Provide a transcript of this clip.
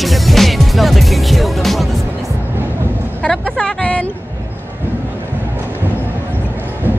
In the pen, nothing can kill the brothers when they Harap ka sa akin.